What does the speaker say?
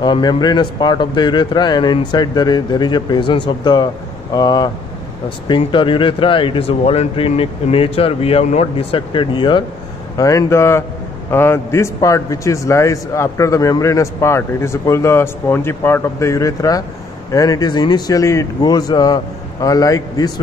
Membranous part of the urethra, and inside there is a presence of the sphincter urethra. It is a voluntary in nature. We have not dissected here. And this part which is lies after the membranous part, it is called the spongy part of the urethra, and it is initially it goes like this.